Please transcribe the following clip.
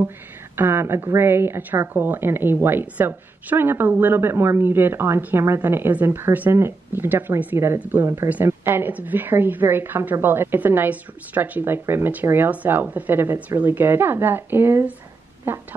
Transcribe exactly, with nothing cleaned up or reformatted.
Um, a gray, a charcoal, and a white. So showing up a little bit more muted on camera than it is in person. You can definitely see that it's blue in person. And it's very, very comfortable. It's a nice stretchy like rib material, so the fit of it's really good. Yeah, that is that top.